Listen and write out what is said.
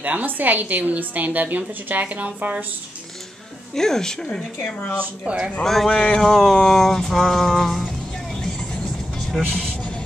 I'm gonna see how you do when you stand up. You wanna put your jacket on first? Yeah, sure. Turn your camera off and get Sure. On the way home from just.